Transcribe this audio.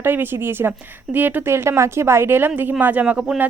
বেশি দিয়েছিলাম। দিয়ে একটু তেলটা মাখিয়ে বাইরে এলাম, দেখি মা জামা কাপড়।